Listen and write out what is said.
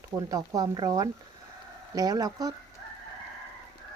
ทนต่อความร้อน แล้วเราก็